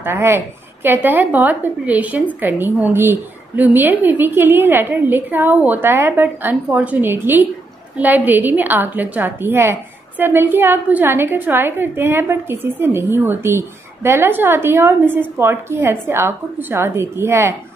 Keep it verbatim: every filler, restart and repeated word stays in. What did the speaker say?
है। कहता है बहुत प्रिपरेशंस करनी होंगी। लुमियर विवी के लिए लेटर लिख रहा होता है, but unfortunately library में आग लग जाती है। सब मिलके आग बुझाने का ट्राई करते हैं बट किसी से नहीं होती। बेला जाती है और मिसेस पॉट की हेल्प से आग को बुझा देती है।